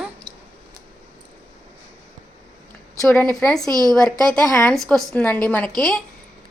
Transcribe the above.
చూడండి ఫ్రెండ్స్, ఈ వర్క్ అయితే హ్యాండ్స్కి వస్తుందండి మనకి.